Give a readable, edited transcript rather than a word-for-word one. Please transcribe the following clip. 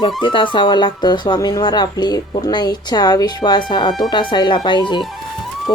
भक्तीत असावं लागतं. स्वामींवर आपली पूर्ण इच्छा, विश्वास हा अतूट असायला पाहिजे.